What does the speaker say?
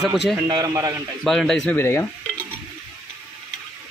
ऐसा कुछ है? ठंडा गरम 12 घंटा। 12 घंटा इसमें भी रहेगा ना?